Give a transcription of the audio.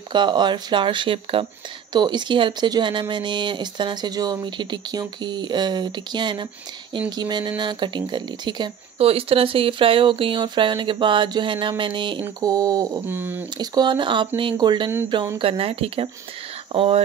का और flower shape का। तो इसकी हेल्प से जो है ना मैंने इस तरह से जो मीठी टिक्कियों की टिक्कियाँ हैं ना, इनकी मैंने ना कटिंग कर ली, ठीक है। तो इस तरह से ये फ्राई हो गई और फ्राई होने के बाद जो है ना मैंने इनको इसको ना आपने गोल्डन ब्राउन करना है, ठीक है। और।